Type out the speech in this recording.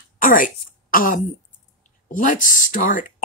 All right, let's start.